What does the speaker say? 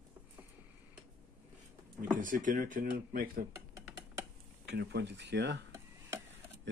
You can see, can you point it here?